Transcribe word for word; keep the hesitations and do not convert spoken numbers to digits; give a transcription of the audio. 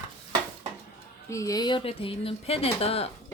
이 예열에 돼 있는 팬에다.